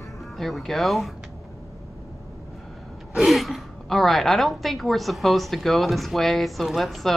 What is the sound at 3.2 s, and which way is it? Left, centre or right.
A woman's voice, centre.